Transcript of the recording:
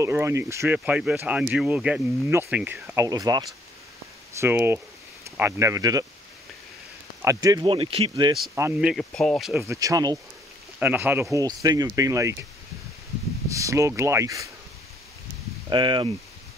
On, you can straight pipe it and you will get nothing out of that. So I'd never did it. I did want to keep this and make it part of the channel, and I had a whole thing of being like slug life.